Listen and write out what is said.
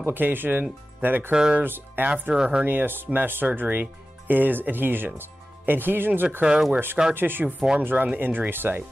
Complication that occurs after a hernia mesh surgery is adhesions. Adhesions occur where scar tissue forms around the injury site.